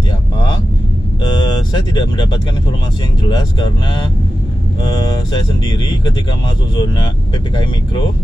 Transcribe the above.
Apa? Saya tidak mendapatkan informasi yang jelas karena saya sendiri ketika masuk zona PPKM Mikro.